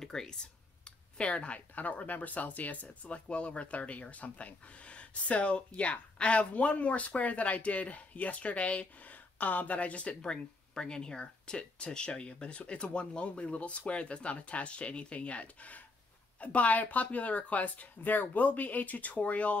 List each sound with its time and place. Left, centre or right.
0.0 s speech: centre; by 19.6 s left